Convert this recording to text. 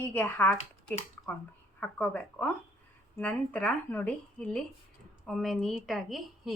ಹೀಗೆ ಹಾಕಿಟ್ಕೊಂಡು ಹಾಕ್ಕೋಬೇಕು. ನಂತರ ನೋಡಿ, ಇಲ್ಲಿ ಒಮ್ಮೆ ನೀಟಾಗಿ.